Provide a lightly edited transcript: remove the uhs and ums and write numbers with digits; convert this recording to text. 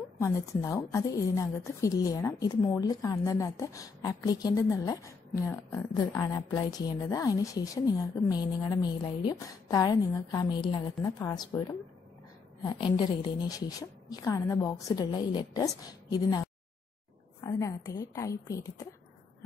വന്നിട്ടുണ്ടാവും. അത് ഇതിനകത്ത് ഫില്ല് ചെയ്യണം. ഇത് മുകളിൽ കാണുന്നതിനകത്ത് ആപ്ലിക്കന്റ് എന്നുള്ള ഇത് ആണ് അപ്ലൈ ചെയ്യേണ്ടത്. അതിനുശേഷം നിങ്ങൾക്ക് നിങ്ങളുടെ മെയിൽ ഐഡിയും താഴെ നിങ്ങൾക്ക് ആ മെയിലിനകത്തുന്ന പാസ്വേഡും എന്റർ ചെയ്തതിന് ശേഷം ഈ കാണുന്ന ബോക്സിലുള്ള ഈ ലെറ്റേഴ്സ് അതിനകത്തേക്ക് ടൈപ്പ് ചെയ്തിട്ട്.